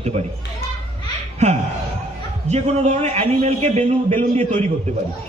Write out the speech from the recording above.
পারি। হ্যাঁ, যে কোনো ধরনের অ্যানিমেলকে বেলুন দিয়ে তৈরি করতে পারি।